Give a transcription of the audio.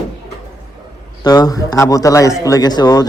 তো আবুতলা স্কুলে গেছে, ও।